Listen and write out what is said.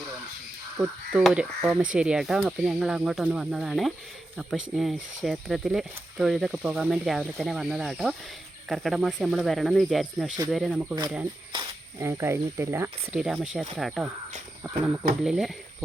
പുത്തൂർ ഓമശ്ശേരി കേട്ടോ. അപ്പോൾ ഞങ്ങൾ അങ്ങോട്ടൊന്ന് വന്നതാണ്. അപ്പോൾ ക്ഷേത്രത്തിൽ തൊഴുതൊക്കെ പോകാൻ വേണ്ടി രാവിലെ തന്നെ വന്നതാട്ടോ. കർക്കിടക മാസം നമ്മൾ വരണമെന്ന് വിചാരിച്ചു, പക്ഷേ ഇതുവരെ നമുക്ക് വരാൻ കഴിഞ്ഞിട്ടില്ല. ശ്രീരാമക്ഷേത്രം കേട്ടോ. അപ്പോൾ നമുക്കുള്ളിൽ.